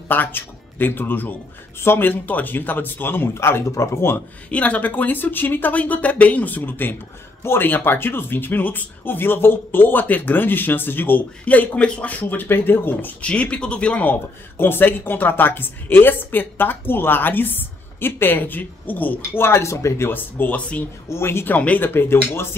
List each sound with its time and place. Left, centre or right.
0.1 s a man's voice: left
4.5 s a man's voice: left
13.2 s a man's voice: centre
19.4 s speech: left
20.1 s a man's voice: left
21.5 s a man's voice: left